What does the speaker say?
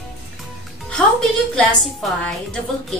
How will you classify the volcano?